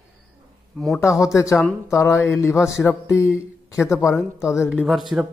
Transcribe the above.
মোটা হতে চান তারা এই লিভার সিরাপটি খেতে পারেন। তাদের লিভার সিরাপ।